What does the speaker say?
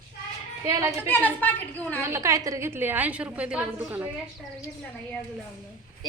तेलाचे तेलाच पाकिट घेऊन आले. म्हणलं काहीतरी घेतले, 80 रुपये दिले बघ दुकानात. घेतला ना याज लावलं.